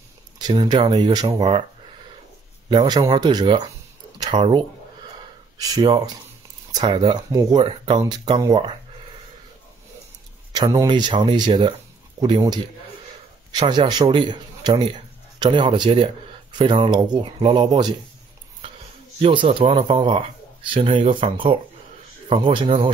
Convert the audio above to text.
形成这样的一个绳环，两个绳环对折，插入需要踩的木棍、钢管、承重力强的一些的固定物体，上下受力整理，整理好的节点非常的牢固，牢牢抱紧。右侧同样的方法形成一个反扣，反扣形成同。